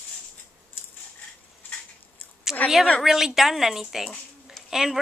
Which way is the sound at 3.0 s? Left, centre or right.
Centre.